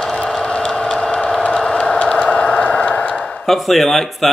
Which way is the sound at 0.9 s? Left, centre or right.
Left.